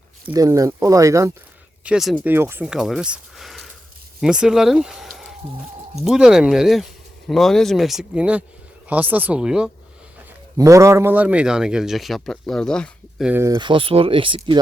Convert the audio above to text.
Denilen olaydan kesinlikle yoksun kalırız. Mısırların bu dönemleri magnezyum eksikliğine hassas oluyor. Morarmalar meydana gelecek yapraklarda. Fosfor eksikliğiyle.